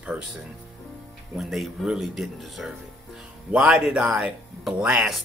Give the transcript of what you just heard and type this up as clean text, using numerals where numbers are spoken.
Person when they really didn't deserve it? Why did I blast